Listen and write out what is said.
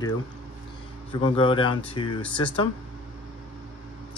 Do is we're going to go down to System.